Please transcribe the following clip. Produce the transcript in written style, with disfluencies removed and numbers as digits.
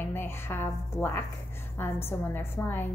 They have black, so when they're flying,